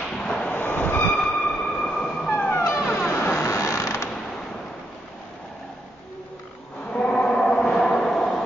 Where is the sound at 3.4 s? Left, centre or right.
Left.